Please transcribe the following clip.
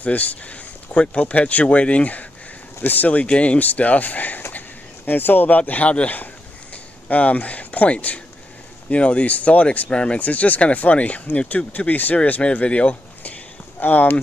This quit perpetuating the silly game stuff. And it's all about how to point, you know, these thought experiments. It's just kind of funny. You know, To Be Serious made a video.